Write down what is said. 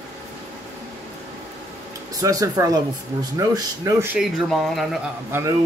So that's it for our level 4s. No Shadramon. I know.